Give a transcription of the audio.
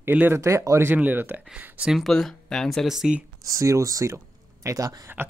ಎಲ್ಲಿರುತ್ತೆ? ಆರಿಜಿನಲ್ಲಿ ಇರುತ್ತೆ. Simple, the answer is C, 0 0. ಆಯಿತಾ?